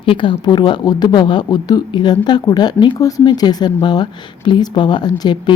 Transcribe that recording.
ఇక అపూర్వ వద్దు బావా వద్దు, ఇదంతా కూడా నీకోసమే చేశాను బావా, ప్లీజ్ బావా అని చెప్పి.